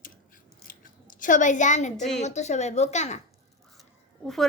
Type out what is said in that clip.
সবাই জানে, তোর মতো সবাই বোকা না। উপরে।